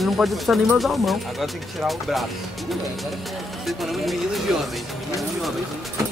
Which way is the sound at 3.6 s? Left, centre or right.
Centre.